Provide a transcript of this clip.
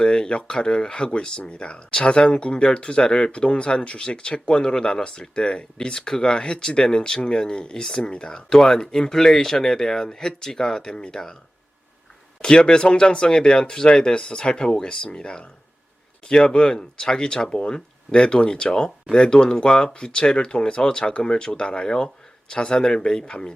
역할을 하고 있습니다. 자산군별 투자를 부동산, 주식, 채권으로 나눴을 때 리스크가 헤지되는 측면이 있습니다. 또한 인플레이션에 대한 헤지가 됩니다. 기업의 성장성에 대한 투자에 대해서 살펴보겠습니다. 기업은 자기 자본, 내 돈이죠. 내 돈과 부채를 통해서 자금을 조달하여 자산을 매입합니다.